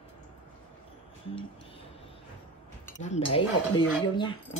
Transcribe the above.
Lan để hột điều vô nha.